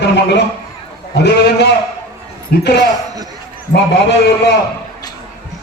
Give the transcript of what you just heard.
మండలం. అదేవిధంగా ఇక్కడ మా బాబాయ్ వల్ల.